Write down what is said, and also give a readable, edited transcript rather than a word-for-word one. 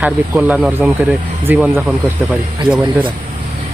সার্বিক কল্যাণ অর্জন করে জীবনযাপন করতে পারি। প্রিয় বন্ধুরা।